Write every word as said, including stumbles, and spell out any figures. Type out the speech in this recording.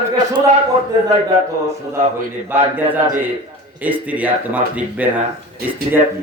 সোজা করতে যাইবা তো সোজা হইলে বাগিয়া যাবে, স্ত্রী আর তোমার টিকবে না। স্ত্রী আর কি?